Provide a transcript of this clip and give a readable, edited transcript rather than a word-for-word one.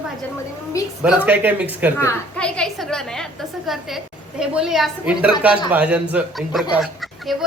भाज्यांमध्ये मी मिक्स बरंच काय काय मिक्स करते. हा, काही काही, सगळं नाही, तसं करते. हे बोलले असं कोणी इंटरकास्ट खातं का? भाज्यांचं इंटरकास्ट. हे.